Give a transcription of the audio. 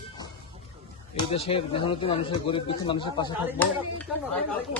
এই দেশের মেহনতি মানুষের, গরিব দুঃখী মানুষের পাশে থাকবো।